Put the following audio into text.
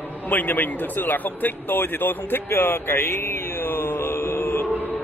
Mình thì mình thực sự là không thích, tôi thì tôi không thích cái.